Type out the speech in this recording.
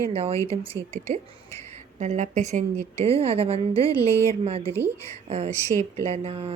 அந்த ஆயிலும் சேர்த்துட்டு நல்லா பிசைஞ்சிட்டு அதை வந்து லேயர் மாதிரி ஷேப்பில் நான்.